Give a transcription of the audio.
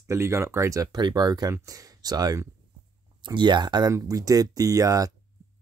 The Ligue 1 upgrades are pretty broken. So yeah, and then we did the